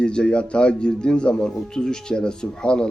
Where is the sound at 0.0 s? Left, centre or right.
Centre.